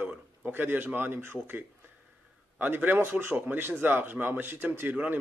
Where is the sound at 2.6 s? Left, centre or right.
Right.